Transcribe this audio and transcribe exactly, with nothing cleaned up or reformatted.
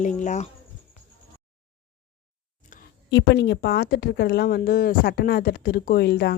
இல்லைங்களா? இப்போ நீங்கள் பார்த்துட்டு இருக்கிறதெல்லாம் வந்து சட்டநாதர் திருக்கோயில் தான்.